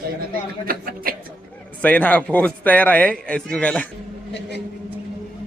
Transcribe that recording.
सैना पोच तयार आहे आईस्क्रीम खायला.